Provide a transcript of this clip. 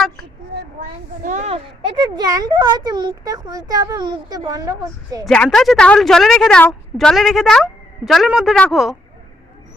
এটা জ্যান্ত আছে, মুখটা খুলতে হবে, মুখটা বন্ধ করতে। জ্যান্ত আছে, তাহলে জলে রেখে দাও, জলে রেখে দাও, জলের মধ্যে রাখো।